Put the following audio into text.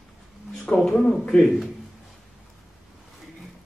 Scoprono che